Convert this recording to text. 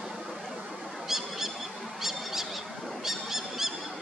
(no speech)